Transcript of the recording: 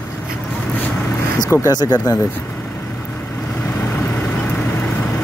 इसको कैसे करते हैं देखें।